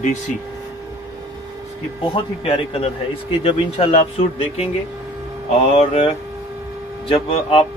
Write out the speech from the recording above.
DC, इसकी बहुत ही प्यारे कलर है। इसके जब इंशाल्लाह आप सूट देखेंगे और जब आप।